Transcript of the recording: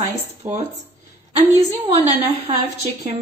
Sized pot. I'm using 1.5 chicken.